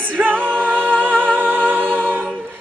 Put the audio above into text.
Wrong.